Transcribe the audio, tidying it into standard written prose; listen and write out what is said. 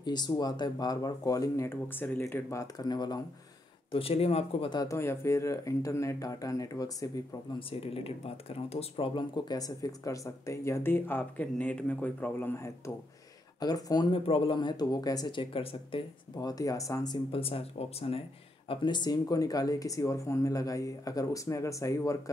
Issue आता है बार बार calling network से रिलेटेड बात करने वाला हूँ। तो चलिए मैं आपको बताता हूँ, या फिर internet data network से भी प्रॉब्लम से रिलेटेड बात कर रहा हूँ, तो उस प्रॉब्लम को कैसे फिक्स कर सकते हैं यदि आपके नेट में कोई प्रॉब्लम है तो। अगर फ़ोन में प्रॉब्लम है तो वो कैसे चेक कर सकते हैं, बहुत ही आसान सिंपल सा ऑप्शन है। अपने सिम को निकालिए, किसी और फ़ोन में लगाइए, अगर उसमें सही वर्क